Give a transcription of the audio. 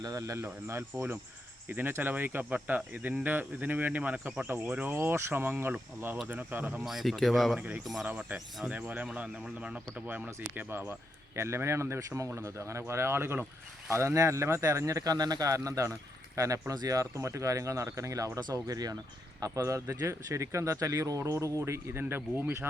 നല്ലതല്ലല്ലോ. എന്നാൽ പോലും ഇതിനെ ചെലവഴിക്കപ്പെട്ട, ഇതിനു വേണ്ടി മനക്കപ്പെട്ട ഓരോ ശ്രമങ്ങളും അള്ളാഹു അതിനൊക്കെ അർഹമായ പ്രതിഫലം അനുഗ്രഹിക്കുമാറാവട്ടെ. അതേപോലെ നമ്മൾ മരണപ്പെട്ടു പോയ നമ്മളെ CK ബാവ എല്ലമനെയാണ് എന്ത് വിഷമം കൊള്ളുന്നത്. അങ്ങനെ പല ആളുകളും അതന്നെ എല്ലമ തിരഞ്ഞെടുക്കാൻ തന്നെ കാരണം എന്താണ്? കാരണം എപ്പോഴും സിയാറത്തും മറ്റു കാര്യങ്ങൾ നടക്കണമെങ്കിൽ അവിടെ സൗകര്യമാണ്. അപ്പോൾ അത് ശരിക്കും എന്താ വെച്ചാൽ ഈ റോഡോടുകൂടി ഇതിന്റെ ഭൂമി.